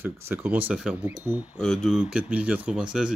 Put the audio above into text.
Ça commence à faire beaucoup de 4096.